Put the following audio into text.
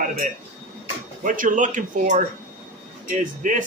Out of it. What you're looking for is this.